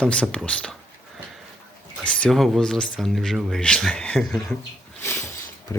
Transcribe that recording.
Там все просто. А з цього возрасту вони вже вийшли.